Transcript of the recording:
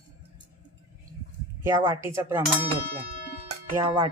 या वाटीचं प्रमाण घेतलं. या.